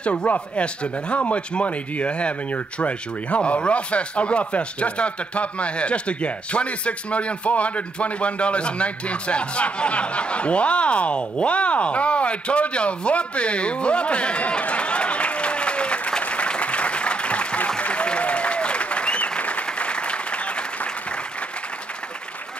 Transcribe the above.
A rough estimate. How much money do you have in your treasury? How much? A rough estimate. A rough estimate. Just off the top of my head. Just a guess. $26,421.19. Wow, wow. No, I told you, whoopee, whoopee.